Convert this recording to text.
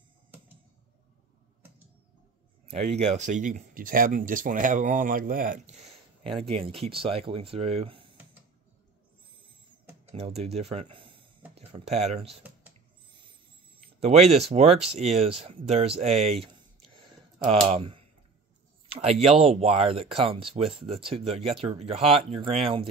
There you go. So you just have them, just want to have them on like that. And again, you keep cycling through, and they'll do different patterns. The way this works is there's a yellow wire that comes with the two. You got your hot and your ground.